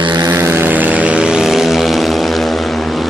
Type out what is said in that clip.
(no speech)